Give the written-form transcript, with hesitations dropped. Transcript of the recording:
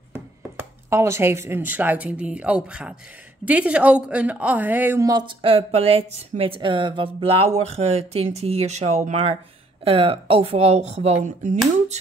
Alles heeft een sluiting die niet open gaat. Dit is ook een heel mat palet met wat blauwige tinten hier zo. Maar overal gewoon nude.